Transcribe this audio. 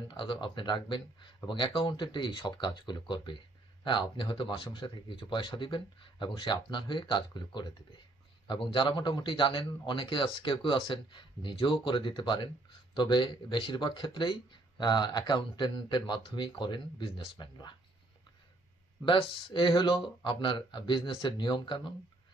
আপনি রাখবেন এবং অ্যাকাউন্টেন্ট এই সব কাজগুলো করবে। হ্যাঁ, আপনি হয়তো মাসে মাসে থেকে কিছু পয়সা দিবেন এবং সে আপনার হয়ে কাজগুলো করে দেবে। এবং যারা মোটামুটি জানেন, অনেকে কেউ কেউ আছেন নিজেও করে দিতে পারেন, তবে বেশিরভাগ ক্ষেত্রেই অ্যাকাউন্টেন্টের মাধ্যমেই করেন বিজনেসম্যানরা। ব্যাস, এই হলো আপনার বিজনেসের নিয়ম কানুন।